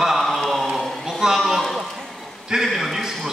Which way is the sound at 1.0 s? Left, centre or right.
Centre.